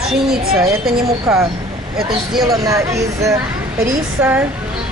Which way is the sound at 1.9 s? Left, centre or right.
Centre.